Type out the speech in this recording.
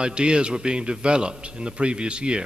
Ideas were being developed in the previous year.